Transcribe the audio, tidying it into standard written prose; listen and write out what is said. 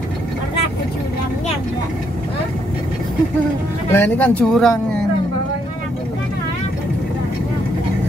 Karena ada jurangnya enggak? Lah ini kan jurangnya ini. Kan ada jurangnya enggak?